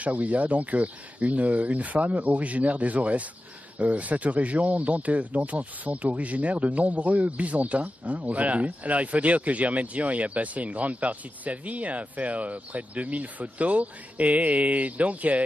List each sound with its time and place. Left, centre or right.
0.0 s speech: right